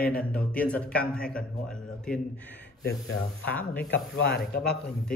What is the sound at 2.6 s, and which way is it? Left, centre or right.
Speech, left.